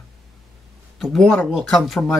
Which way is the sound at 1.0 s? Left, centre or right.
Centre.